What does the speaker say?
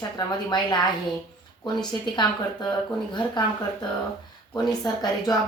क्षेत्रामध्ये महिला आहे. कोणी शेती काम करतं, कोणी घरकाम करतं, कोणी सरकारी जॉब.